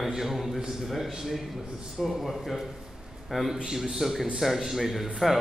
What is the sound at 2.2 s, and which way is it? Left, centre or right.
A man's voice, centre.